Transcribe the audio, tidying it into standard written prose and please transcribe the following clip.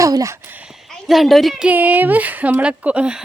ഇതാണ്ട് ഒരു കേവ് നമ്മളെ.